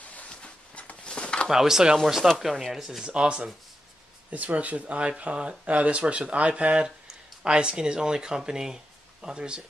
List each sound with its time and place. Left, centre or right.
0.0 s a sound: left
1.5 s speech: centre
3.1 s speech: right